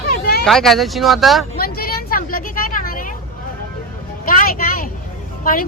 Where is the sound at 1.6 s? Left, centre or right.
Left.